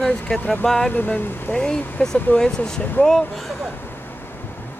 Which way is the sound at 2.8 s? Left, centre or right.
Left.